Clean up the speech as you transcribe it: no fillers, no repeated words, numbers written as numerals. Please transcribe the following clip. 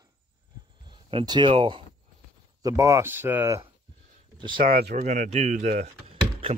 Until the boss decides we're going to do the